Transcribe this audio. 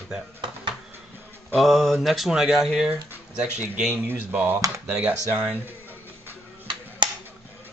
That. Next one I got here is actually a game used ball that I got signed.